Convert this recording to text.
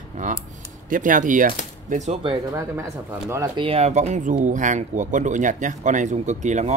Đó. Tiếp theo thì bên shop về cho bác cái mã sản phẩm đó là cái võng dù hàng của quân đội Nhật nhá. Con này dùng cực kỳ là ngon.